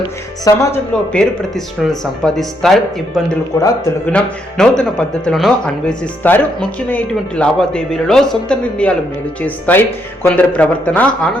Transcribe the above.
సమాజంలో పేరు ప్రతిష్టలను సంపాదిస్తారు. ఇబ్బందులు కూడా తొలగున. నూతన పద్ధతులను అన్వేషిస్తారు. ముఖ్యమైనటువంటి లావాదేవీలలో సొంత నిర్ణయాలు మేలు చేస్తాయి. కొందరి ప్రవర్తన ఆనంద.